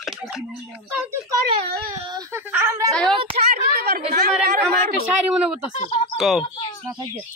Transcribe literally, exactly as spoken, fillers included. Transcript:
আমরা ছাড় দিতে পারবো না। আমার একটা শায়রি মনে পড়তেছে। কও। না থাকবে।